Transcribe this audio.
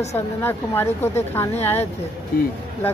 संजना कुमारी को दिखाने आए थे।